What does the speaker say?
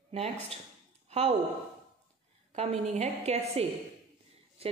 Next, how का meaning है कैसे।